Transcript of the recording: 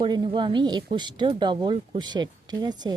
করে নেব আমি 21টা ডবল ক্রোশেট, ঠিক আছে।